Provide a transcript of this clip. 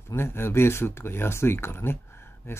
ね、ベースっていうか安いからね。